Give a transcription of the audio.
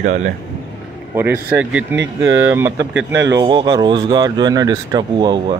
डालें। और इससे कितनी मतलब कितने लोगों का रोज़गार जो है ना डिस्टर्ब हुआ हुआ।